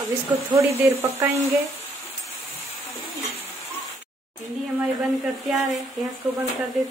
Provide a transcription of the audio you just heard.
अब इसको थोड़ी देर पकाएंगे। भिंडी हमारी बनकर तैयार है। गैस को बंद कर देते।